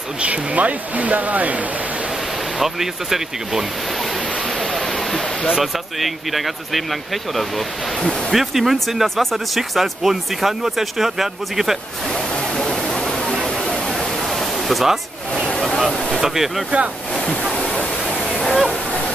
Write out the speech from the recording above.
Und schmeißt ihn da rein. Hoffentlich ist das der richtige Brunnen. Sonst hast du irgendwie dein ganzes Leben lang Pech oder so. Wirf die Münze in das Wasser des Schicksalsbrunnens. Die kann nur zerstört werden, wo sie gefällt. Das war's? Das war's. Okay. Glück.